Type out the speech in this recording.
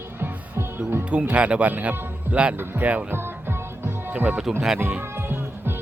ดูทุ่งทานตะวันนะครับ ลาดหลุมแก้วครับ จังหวัดปทุมธานี